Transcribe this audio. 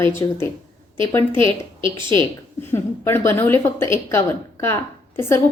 होते, ते पण थेट 101, पण बनवले फक्त 51. का? ते सर्व.